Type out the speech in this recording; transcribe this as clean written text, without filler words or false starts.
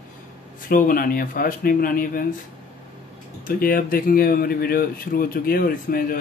Slow बनानी है, fast नहीं बनानी है फ्रेंड्स। तो ये आप देखेंगे हमारी वीडियो शुरू हो चुकी है और इसमें जो